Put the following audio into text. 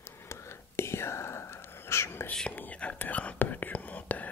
Et je me suis mis à faire un peu du montage.